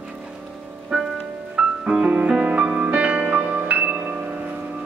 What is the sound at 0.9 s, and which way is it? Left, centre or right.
Music, right.